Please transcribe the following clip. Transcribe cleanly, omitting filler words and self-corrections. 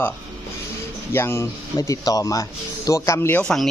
ยังไม่ติดต่อมา ตัวกำเลี้ยวฝั่ง